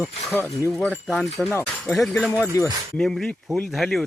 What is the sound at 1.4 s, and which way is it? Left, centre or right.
Speech, left.